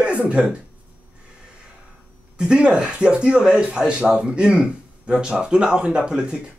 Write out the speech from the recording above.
Lösen könnt. Die Dinge, die auf dieser Welt falsch laufen, in Wirtschaft und auch in der Politik,